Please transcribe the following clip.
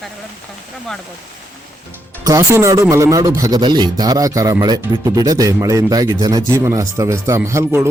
ಕಾರ್ಯಗಳ ಮುಖಾಂತರ ಮಾಡ್ಬೋದು. ಕಾಫಿನಾಡು ಮಲೆನಾಡು ಭಾಗದಲ್ಲಿ ಧಾರಾಕಾರ ಮಳೆ ಬಿಟ್ಟು ಬಿಡದೆ ಮಳೆಯಿಂದಾಗಿ ಜನಜೀವನ ಅಸ್ತವ್ಯಸ್ತ. ಮಹಲ್ಗೋಡು.